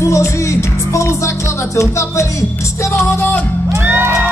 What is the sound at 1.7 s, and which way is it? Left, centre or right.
Music, left.